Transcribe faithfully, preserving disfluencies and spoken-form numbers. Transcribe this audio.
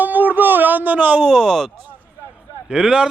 Vurdu. Yandan avut. Gerilerde.